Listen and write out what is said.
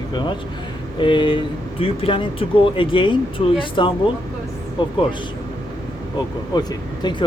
You very much. Do you planning to go again to Istanbul? Yes, Of course. Of course. Of course. Okay. Thank you.